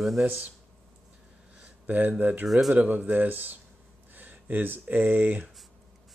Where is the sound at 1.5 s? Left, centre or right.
Right.